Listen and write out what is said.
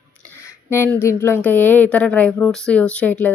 నేను దీంట్లో ఇంకా ఏ ఇతర dry fruits use చేయట్లేదు.